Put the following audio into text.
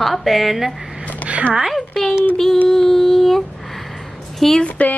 Poppin'. Hi, baby. He's been